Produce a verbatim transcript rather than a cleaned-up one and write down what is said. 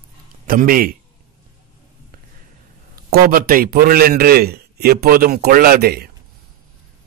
தம்பி, கோபத்தை பொருள் என்று எப்போதும் கொள்ளாதே.